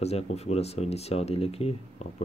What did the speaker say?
Fazer a configuração inicial dele aqui, ó, por